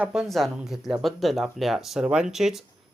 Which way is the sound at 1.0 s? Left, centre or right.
Centre.